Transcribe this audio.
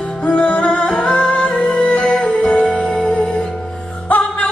Oh, meu.